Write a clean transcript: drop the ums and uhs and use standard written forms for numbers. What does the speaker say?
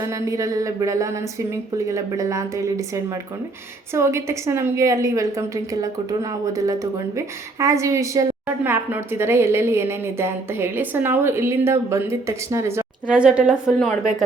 ನಾನು ನೀರಲ್ಲೆಲ್ಲ ಬಿಡಲ್ಲ, ನಾನು ಸ್ವಿಮ್ಮಿಂಗ್ ಪೂಲ್ಗೆಲ್ಲ ಬಿಡಲ್ಲ ಅಂತ ಹೇಳಿ ಡಿಸೈಡ್ ಮಾಡ್ಕೊಂಡ್ವಿ. ಸೊ ಹೋಗಿದ ತಕ್ಷಣ ನಮಗೆ ಅಲ್ಲಿ welcome drink ಎಲ್ಲ ಕೊಟ್ಟರು. ನಾವು ಅದೆಲ್ಲ ತೊಗೊಂಡ್ವಿ. As usual map ನೋಡ್ತಿದ್ದಾರೆ, ಎಲ್ಲೆಲ್ಲಿ ಏನೇನಿದೆ ಅಂತ ಹೇಳಿ. ಸೊ ನಾವು ಇಲ್ಲಿಂದ ಬಂದಿದ ತಕ್ಷಣ ರೆಸಾರ್ಟ್ ಎಲ್ಲ ಫುಲ್ ನೋಡಬೇಕು.